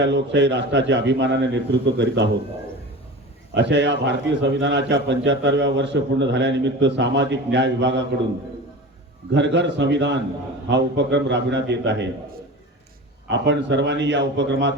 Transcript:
लोकशाही राष्ट्राचे अभिमानाने नेतृत्व करीत आहोत. अशा या भारतीय संविधानाच्या 75व्या वर्ष पूर्ण झाल्यानिमित्त सामाजिक न्याय विभागाकडून घर घर संविधान हा उपक्रम राबविण्यात येत आहे. आपण सर्वांनी या उपक्रमात.